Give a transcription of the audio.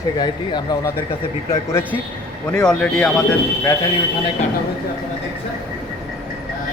সেই গাড়িটি আমরা ওনাদের কাছে বিক্রয় করেছি। উনি অলরেডি আমাদের ব্যাটারি ওখানে কাটা হয়েছে, আপনারা দেখছেন।